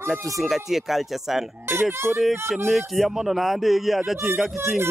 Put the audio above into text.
Na tuzingatie culture sana. Egekore eke nekiya mono naende egiacha chingaki chingiya.